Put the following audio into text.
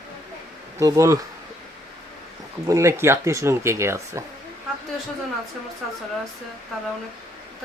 তো বোন, কুমিল্লায় কি আত্মীয় স্বজন কে কে আছে? আত্মীয় স্বজন আছে, আমার চাচারা আছে, তারা অনেক।